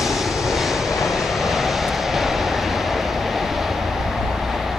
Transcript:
(no speech)